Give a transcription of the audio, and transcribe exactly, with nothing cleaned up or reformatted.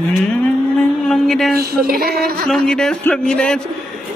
Lungi dance, lungi dance, lungi dance, lungi dance.